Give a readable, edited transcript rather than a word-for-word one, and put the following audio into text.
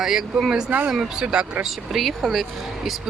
Якби ми знали, ми б сюди краще приїхали і спустилися.